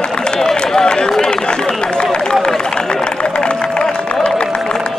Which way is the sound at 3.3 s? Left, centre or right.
Left.